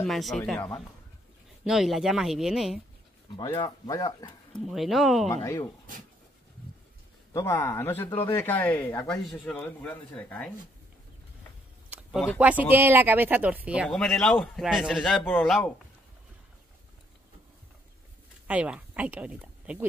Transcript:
Mansita. No, y la llamas y viene, ¿eh? Vaya, vaya. Bueno. Me ha caído. Toma, no se te lo dejes caer. A casi se lo ve muy grande se le caen. Porque casi tiene la cabeza torcida. Como come de lado, claro. Se le sale por los lados. Ahí va. Ay, qué bonita. Ten cuidado.